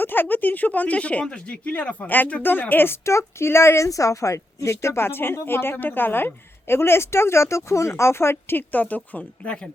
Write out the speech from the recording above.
থাকবে 350-এ। 350, জি, clear offer. একদম stock clearance offer দেখতে পাচ্ছেন। এটা একটা কালার। এগুলো স্টক যতক্ষণ, অফার ঠিক ততক্ষণ। দেখেন।